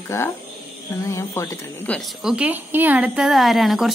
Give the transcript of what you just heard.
ഞാൻ 43ലേക്ക് വരച്ചു. ഓക്കെ, ഇനി അടുത്തത് ആരാണ്? കുറച്ച്